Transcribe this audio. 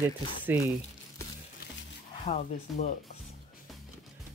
To see how this looks.